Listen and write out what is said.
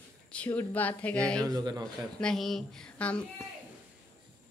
झूठ बात है गाइस, हम लोग का नौकर नहीं हम।